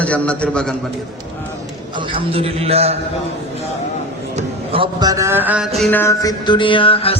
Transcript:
জান্নাতের বাগান বানিয়ে দেন। আলহামদুলিল্লাহ। রব্বানা আতিনা ফিদ দুনিয়া।